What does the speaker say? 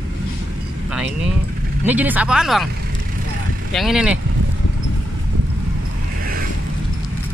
Nah, ini jenis apaan, Bang? Yang ini nih.